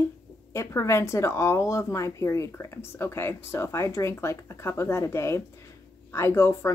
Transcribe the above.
It prevented all of my period cramps. Okay, so if I drink like a cup of that a day, I go from